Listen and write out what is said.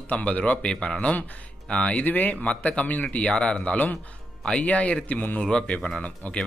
150 ரூபா பே பண்ணணும். இதுவே மற்ற கம்யூனிட்டி யாராக இருந்தாலும் 5300 ரூபா பே பண்ணணும். ஓகேவா?